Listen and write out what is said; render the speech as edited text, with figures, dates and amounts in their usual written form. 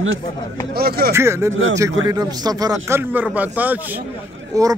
فعلا تيقول لنا مصطفى راه أقل من 14.